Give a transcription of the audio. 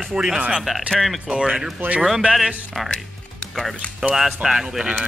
49. That's not bad. Terry McLaurin. Better player. Jerome Bettis. All right. Garbage. The last pack, ladies and